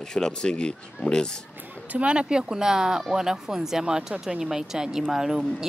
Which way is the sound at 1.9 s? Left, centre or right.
Right.